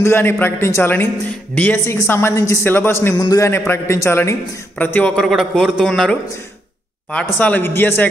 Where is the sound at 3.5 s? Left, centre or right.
Left.